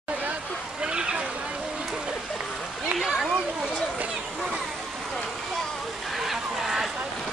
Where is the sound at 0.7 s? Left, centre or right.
Right.